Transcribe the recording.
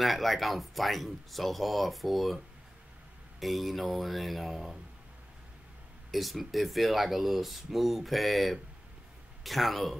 Not like I'm fighting so hard for it, and you know, and then it feel like a little smooth path, kind of.